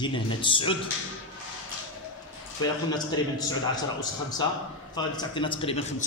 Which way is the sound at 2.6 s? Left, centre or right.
Centre.